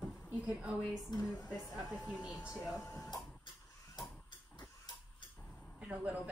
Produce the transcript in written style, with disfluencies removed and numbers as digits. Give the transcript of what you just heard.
You can always move this up if you need to. And a little bit.